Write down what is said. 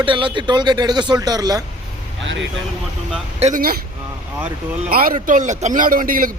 எல்லாத்தையும் டோல்கேட் எடுக்க சொல்லிட்டார்ல. மட்டும்தான். எதுங்க? 6 டோல். 6 டோல்ல தமிழ்நாடு வண்டிகளுக்கு.